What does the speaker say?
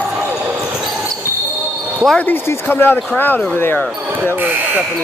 Why are these dudes coming out of the crowd over there that were stepping?